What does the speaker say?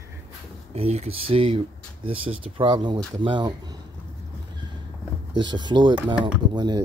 And you can see this is the problem with the mount. It's a fluid mount, but when it